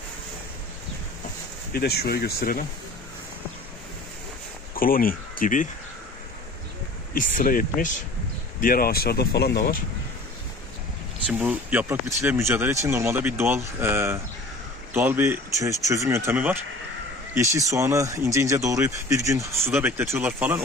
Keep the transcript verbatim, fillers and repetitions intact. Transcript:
Bir de şurayı gösterelim. Koloni gibi istila etmiş. Diğer ağaçlarda falan da var. Şimdi bu yaprak bitiyle mücadele için normalde bir doğal e, doğal bir çözüm yöntemi var. Yeşil soğanı ince ince doğrayıp bir gün suda bekletiyorlar falan.